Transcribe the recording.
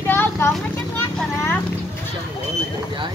Đó, còn nó chết ngắt rồi nè.